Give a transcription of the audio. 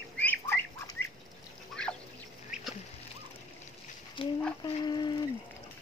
Ayo makan.